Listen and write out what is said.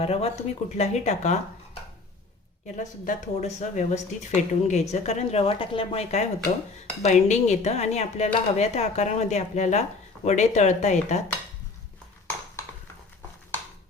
रवा तुम्ही कुठलाही टाका. यालासुद्धा थोडंसं व्यवस्थित फेटून घ्यायचं, कारण रवा टाकल्यामुळे काय होतं, बाइंडिंग येतं आणि आपल्याला हव्या त्या आकारामध्ये आपल्याला वडे तळता येतात.